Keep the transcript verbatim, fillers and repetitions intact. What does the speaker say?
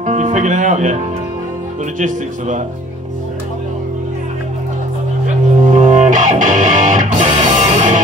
You figured it out yet? The logistics of that.